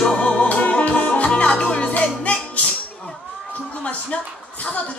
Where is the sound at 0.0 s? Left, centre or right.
Centre.